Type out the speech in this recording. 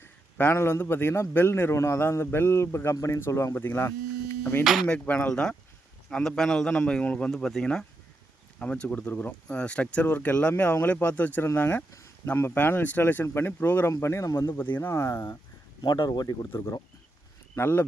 Panel வந்து பார்த்திங்கன்னா bell நிறுவனம், அதாவது பெல் கம்பெனின்னு சொல்லுவாங்க பார்த்திங்களா, நம்ம Indian make panel தான். அந்த பேனல் தான் நம்ம இவங்களுக்கு வந்து பார்த்திங்கன்னா அமைச்சு கொடுத்துருக்குறோம். ஸ்ட்ரக்சர் ஒர்க் எல்லாமே அவங்களே பார்த்து வச்சுருந்தாங்க. நம்ம பேனல் இன்ஸ்டாலேஷன் பண்ணி ப்ரோக்ராம் பண்ணி நம்ம வந்து பார்த்திங்கன்னா மோட்டார் ஓட்டி கொடுத்துருக்குறோம். நல்ல.